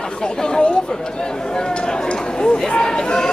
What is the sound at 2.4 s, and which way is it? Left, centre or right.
Speech, left.